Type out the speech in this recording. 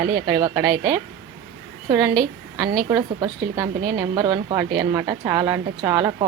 ఎక్కడివక్కడైతే. చూడండి, అన్నీ కూడా super steel company, number 1 quality అనమాట. చాలా అంటే చాలా.